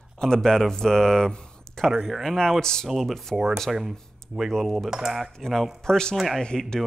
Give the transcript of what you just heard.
on the bed of the cutter here. And now it's a little bit forward, so I can wiggle it a little bit back. You know, personally, I hate doing